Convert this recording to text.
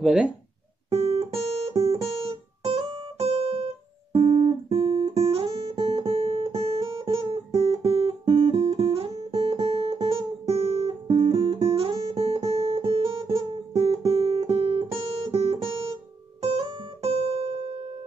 Belê.